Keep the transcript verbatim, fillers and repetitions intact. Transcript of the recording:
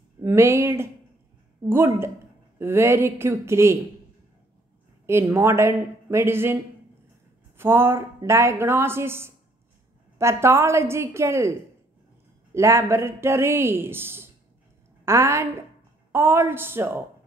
Made good very quickly. In modern medicine, for diagnosis, pathological laboratories and also.